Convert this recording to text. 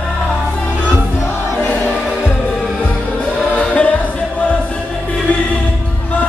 Gracias por hacerme escribir.